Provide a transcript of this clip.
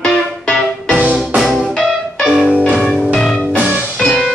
(no speech)